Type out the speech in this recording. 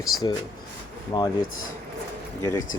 Ekstra maliyet gerektirecek.